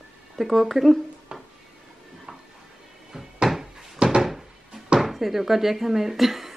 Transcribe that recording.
Det grå køkken. Se, det var godt, jeg ikke havde malet.